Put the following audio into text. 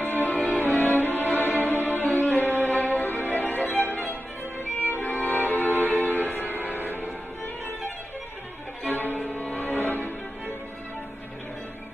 (no speech)